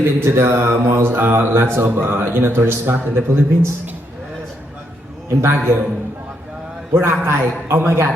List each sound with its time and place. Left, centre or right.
0.0 s speech: right
5.4 s speech: right
6.9 s a man's voice: right